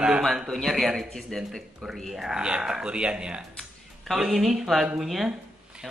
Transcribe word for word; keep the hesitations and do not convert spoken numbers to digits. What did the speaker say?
Unduh mantunya Ria Ricis dan Teuku Ryan. Iya, Teuku Ryan ya. Kalau ini lagunya yang